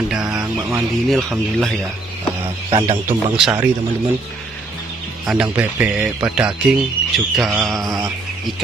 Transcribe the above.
Kandang Mak Mandi ini alhamdulillah ya, kandang tumpang sari teman-teman, kandang bebek pedaging juga ikan.